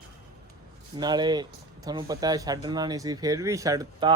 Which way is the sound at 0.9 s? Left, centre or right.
Centre.